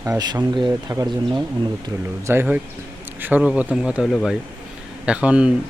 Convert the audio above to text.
সঙ্গে থাকার জন্য অনুরোধ রইল। যাই হোক, সর্বপ্রথম কথা হলো ভাই, এখন।